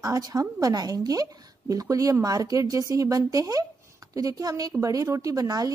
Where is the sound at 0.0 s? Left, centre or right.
Right.